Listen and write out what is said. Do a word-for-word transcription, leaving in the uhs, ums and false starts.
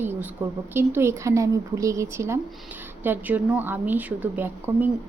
Use করব। কিন্তু এখানে আমি ভুলে গেছিলাম, যার জন্য আমি শুধু ব্যাককমিং।